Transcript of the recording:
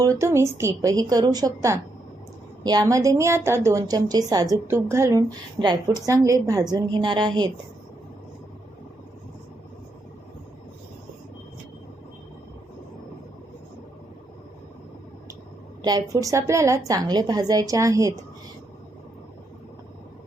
तुम्ही स्किपही करू शकता. यामध्ये मी आता 2 चमचे साजूक तूप घालून ड्रायफ्रूट्स चांगले भाजून घेणार आहेत. ड्रायफ्रूट्स आपल्याला चांगले भाजायचे आहेत.